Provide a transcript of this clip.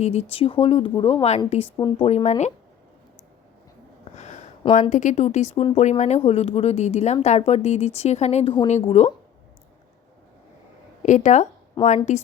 দিয়ে দিচ্ছি হলুদ গুঁড়ো 1 টিস্পুন পরিমাণে, 1 থেকে 2 টিস্পুন পরিমাণে হলুদ গুঁড়ো দিয়ে দিলাম। তারপর দিয়ে দিচ্ছি এখানে ধনে গুঁড়ো, এটা 1।